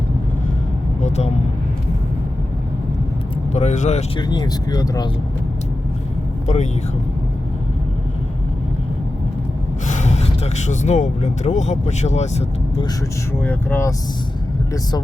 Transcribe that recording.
Бо там проїжджаєш Чернігівську і одразу приїхав. Фух, так що знову, блін, тривога почалася. Тут пишуть, що якраз лісова.